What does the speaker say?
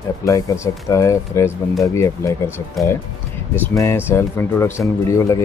Apply कर सकता है, फ्रेश बंदा भी अप्लाई कर सकता है। इसमें self introduction video लगे।